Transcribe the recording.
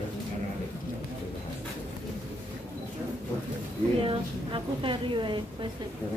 Iya, aku Ferry wae wis.